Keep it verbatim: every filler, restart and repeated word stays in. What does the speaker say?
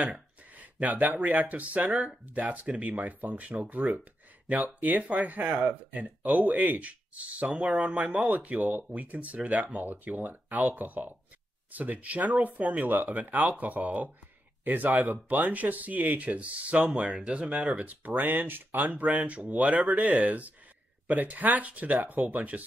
Now that reactive center, that's gonna be my functional group. Now, if I have an O H somewhere on my molecule, we consider that molecule an alcohol. So the general formula of an alcohol is I have a bunch of C H's somewhere, and it doesn't matter if it's branched, unbranched, whatever it is, but attached to that whole bunch of